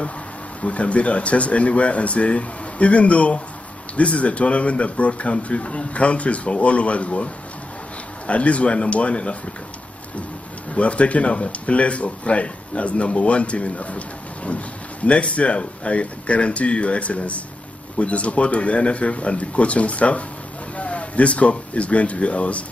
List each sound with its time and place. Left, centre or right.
0.6 s speech: left
8.3 s speech: left
10.7 s speech: left